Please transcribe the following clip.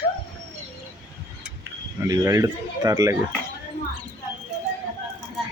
ನೋಡಿ, ಇವೆರಡು ತರಲೆಗಳು.